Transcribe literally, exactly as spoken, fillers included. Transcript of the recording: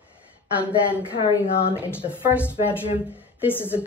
And then carrying on into the first bedroom, this is a